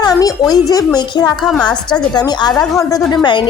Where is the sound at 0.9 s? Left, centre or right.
Centre.